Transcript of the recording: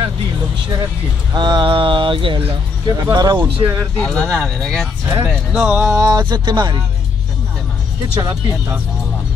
Cardillo, vicino Cardillo. A che è là? A Baraonda. Alla nave, ragazzi, va bene? No, a Sette Mari. Sette Mari. Che c'è la bitta?